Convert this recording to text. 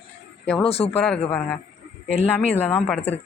எவ்வளோ சூப்பராக இருக்குது பாருங்கள். எல்லாமே இதில் தான் படுத்துருக்கு.